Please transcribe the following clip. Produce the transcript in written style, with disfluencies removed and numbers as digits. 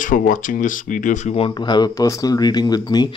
For watching this video. If you want to have a personal reading with me,